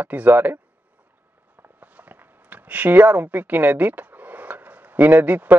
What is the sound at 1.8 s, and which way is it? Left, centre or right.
Speech, right.